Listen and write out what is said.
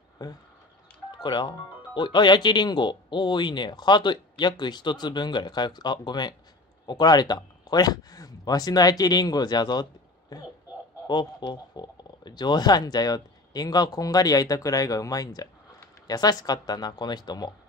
これはお、あ、焼きりんご。おー、いいね。ハート約一つ分ぐらい回復。あ、ごめん。怒られた。これ、わしの焼きりんごじゃぞって。ほっほっほ。冗談じゃよ。りんごはこんがり焼いたくらいがうまいんじゃ。優しかったな、この人も。